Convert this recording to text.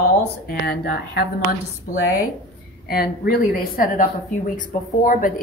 Dolls and have them on display. And really, they set it up a few weeks before, but